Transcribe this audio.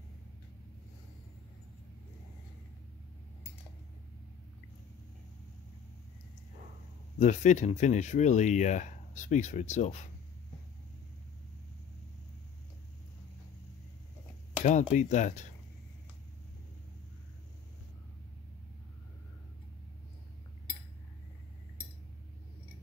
The fit and finish really speaks for itself. Can't beat that.